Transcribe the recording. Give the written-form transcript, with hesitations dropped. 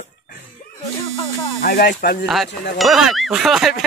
Hi guys, PUBG. ওই ভাই, ওই ভাই।